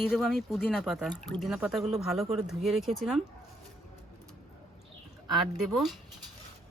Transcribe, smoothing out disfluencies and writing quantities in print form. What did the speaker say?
দিয়ে দেবো আমি পুদিনা পাতা। পুদিনা পাতাগুলো ভালো করে ধুয়ে রেখেছিলাম। আর দেবো।